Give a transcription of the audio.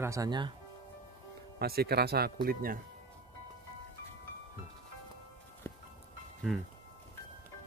Rasanya masih kerasa kulitnya.